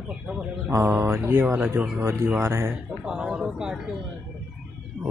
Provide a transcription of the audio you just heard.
और ये वाला जो दीवार है।